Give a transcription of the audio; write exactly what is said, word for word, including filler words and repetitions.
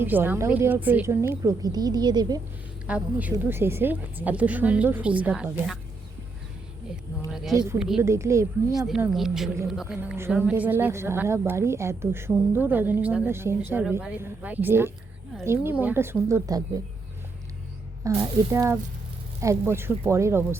জলটাও দেওয়ার প্রয়োজন নেই, প্রকৃতিই দিয়ে দেবে। আপনি শুধু শেষে এত সুন্দর ফুলটা পাবেন। যে ফুলগুলো দেখলে এমনি আপনার মন ভরে যাবে। সন্ধেবেলা সারা বাড়ি এত সুন্দর রজনীগন্ধার সেন্ট ছাড়বে যে এমনি মনটা সুন্দর থাকবে। এটা এক বছর পরের অবস্থা।